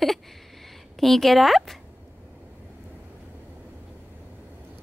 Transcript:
Can you get up?